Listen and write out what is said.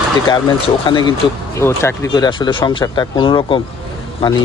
যে গার্মেন্টস, ওখানে কিন্তু ও চাকরি করে আসলে সংসারটা কোনো রকম মানে।